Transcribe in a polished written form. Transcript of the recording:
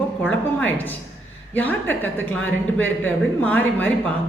குழப்பமாயிடுச்சு. யார்கிட்ட கற்றுக்கலாம் ரெண்டு பேர்கிட்ட அப்படின்னு மாறி மாறி.